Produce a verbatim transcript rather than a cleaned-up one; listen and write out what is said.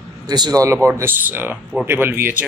This is all about this uh, portable V H F.